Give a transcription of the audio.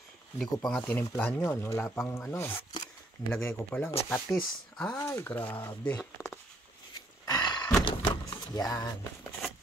Hindi ko pa nga tinimplahan yon. Wala pang ano. Nilagay ko pa lang patis. Ay, grabe. Yan.